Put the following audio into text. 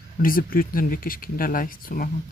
Und diese Blüten sind wirklich kinderleicht zu machen.